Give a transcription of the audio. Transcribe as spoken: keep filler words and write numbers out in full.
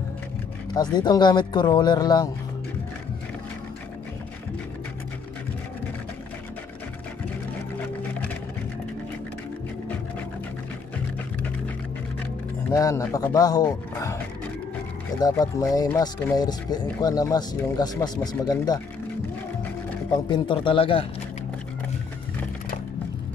Tapos dito ang gamit ko, roller lang. Yan, napakabaho. Kaya dapat may mask, kung may kuha na mask, yung gas mask mas maganda. Yung pang pintor talaga.